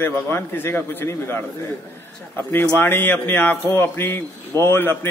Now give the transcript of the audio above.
भगवान किसी का कुछ नहीं बिगाड़ते। अपनी वाणी, अपनी आंखों, अपनी बोल, अपने।